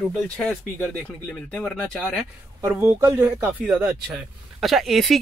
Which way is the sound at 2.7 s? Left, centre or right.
Right.